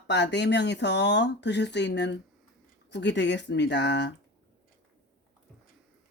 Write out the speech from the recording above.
아빠 4명이서 드실 수 있는 국이 되겠습니다.